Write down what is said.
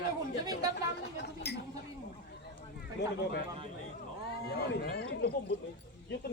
หุ่นสวิงดับลำนี่เป็นสวิงสวิง รถบ่แบบ ระบบบุญ